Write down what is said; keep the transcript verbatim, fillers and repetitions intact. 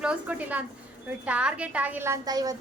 Blouse ಕೊಟ್ಟಿಲ್ಲ ಅಂತ, target ಆಗಿಲ್ಲ ಅಂತ ಇವತ್ತು.